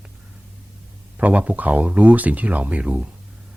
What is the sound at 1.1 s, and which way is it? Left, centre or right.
Speech, centre.